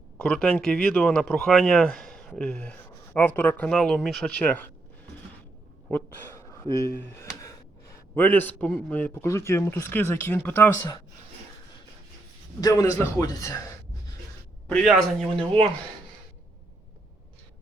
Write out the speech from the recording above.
Коротеньке відео на прохання автора каналу Міша Чех. От виліз, покажу ті мотузки, за які він питався, де вони знаходяться. Прив'язані вони вон.